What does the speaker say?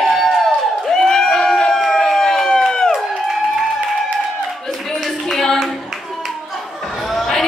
I need my brother up here right now. Let's do this, Keon. I